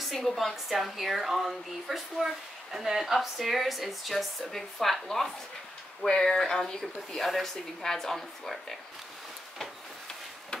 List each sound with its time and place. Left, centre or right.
0.0 s a woman's voice: centre
6.0 s speech: centre
7.2 s a woman's voice: centre